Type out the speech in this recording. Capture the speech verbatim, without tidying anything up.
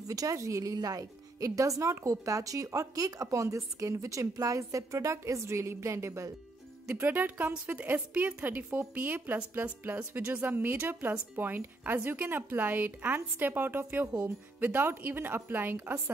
Which I really like. It does not go patchy or cake upon the skin, which implies that product is really blendable. The product comes with S P F thirty-four P A plus plus plus, which is a major plus point as you can apply it and step out of your home without even applying a